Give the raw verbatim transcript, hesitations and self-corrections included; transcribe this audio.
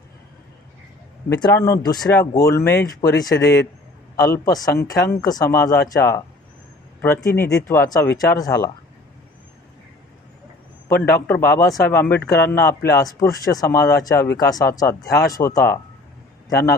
मित्रांनो, दुसऱ्या गोलमेज परिषदेत अल्पसंख्याक समाजाच्या प्रतिनिधित्वाचा विचार झाला, पण डॉक्टर बाबासाहेब आंबेडकरांना आपल्या अस्पृश्य समाजाच्या विकासाचा ध्यास होता. त्यांना.